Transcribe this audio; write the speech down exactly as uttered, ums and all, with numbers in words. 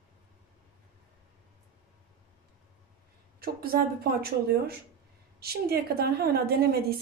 Çok güzel bir parça oluyor. Şimdiye kadar hala denemediyseniz